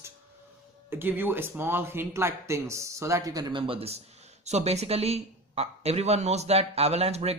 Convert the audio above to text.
Give you a small hint like things so that you can remember this. So basically, everyone knows that avalanche.